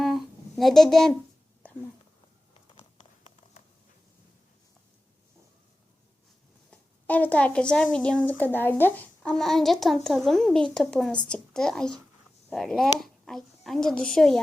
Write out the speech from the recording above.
Ne dedim? Tamam. Evet arkadaşlar, videomuz bu kadardı. Ama önce tanıtalım. Bir topumuz çıktı. Ay böyle. Ay anca düşüyor ya.